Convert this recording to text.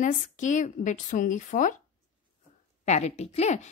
K bits होंगी for parity. Clear?